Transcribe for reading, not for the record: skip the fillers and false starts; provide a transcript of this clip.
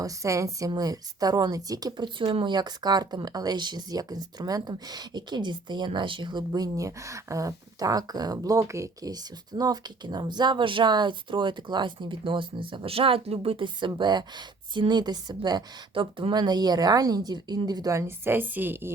Сенсі ми з таро не тільки працюємо як з картами, але ще як інструментом, який дістає наші глибинні так, блоки, якісь установки, які нам заважають строїти класні відносини, заважають любити себе, цінити себе. Тобто в мене є реальні індивідуальні сесії. І